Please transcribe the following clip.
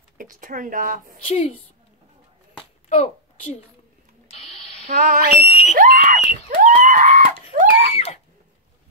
It's turned off. Cheese. Oh, cheese. Hi.